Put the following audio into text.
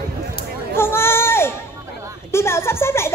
Hưng ơi, đi vào sắp xếp lại.